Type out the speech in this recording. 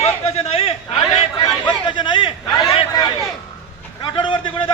कसे नाही, कसे नाही? राठोडवरती गुन्हे.